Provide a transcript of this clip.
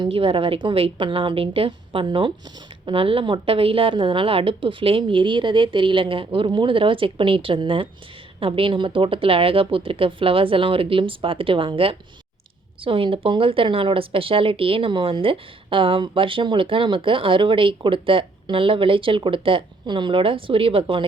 பொங்கி வர வரைக்கும் வெயிட் பண்ணலாம் அப்படின்ட்டு பண்ணோம். நல்ல மொட்டை வெயிலாக இருந்ததுனால அடுப்பு ஃப்ளேம் எரியறதே தெரியலங்க. ஒரு 3 தடவை செக் பண்ணிகிட்டு இருந்தேன். அப்படியே நம்ம தோட்டத்தில் அழகாக பூத்திருக்க ஃப்ளவர்ஸ் எல்லாம் ஒரு கிளிம்ஸ் பார்த்துட்டு வாங்க. ஸோ இந்த பொங்கல் திருநாளோட ஸ்பெஷாலிட்டியே நம்ம வந்து வருஷம் முழுக்க நமக்கு அறுவடை கொடுத்த, நல்ல விளைச்சல் கொடுத்த நம்மளோட சூரிய பகவானுக்கு.